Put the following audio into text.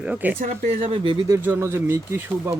এছাড়া পেয়ে যাবে বেবিদের জন্য যে মিকি শু বা।